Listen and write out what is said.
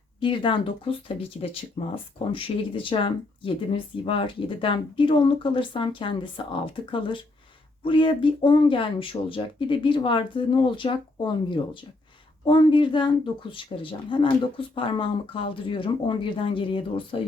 1'den 9 tabii ki de çıkmaz. Komşuya gideceğim. 7'miz var. 7'den 1 onluk alırsam kendisi 6 kalır. Buraya bir 10 gelmiş olacak. Bir de 1 vardı. Ne olacak? 11 olacak. 11'den 9 çıkaracağım. Hemen 9 parmağımı kaldırıyorum. 11'den geriye doğru sayıyorum.